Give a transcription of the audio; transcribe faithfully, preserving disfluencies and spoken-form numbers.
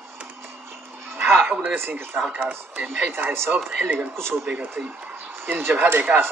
Maxaa xog naga siin kartaa halkaas? Maxay tahay sababta xilligan kusoo beegatay in jabhad ay ka?